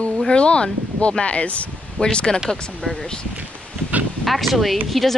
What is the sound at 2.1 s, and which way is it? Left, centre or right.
Speech, centre.